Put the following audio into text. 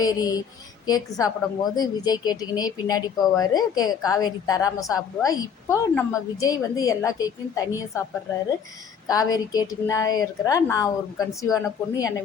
காவேரி கேக்கு சாப்பிடும் போது விஜய் கேட்டுக்கினே பின்னாடி போவார். காவேரி தராமல் சாப்பிடுவா. இப்போ நம்ம விஜய் வந்து எல்லா கேக்கையும் தனியாக சாப்பிட்றாரு. காவேரி கேட்டுக்கினே இருக்கிறா. நான் ஒரு கன்சீவான பொண்ணு, என்னை.